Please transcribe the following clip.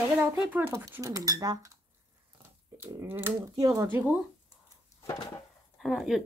여기다가 테이프를 더 붙이면 됩니다. 이 정도 띄워가지고 하나,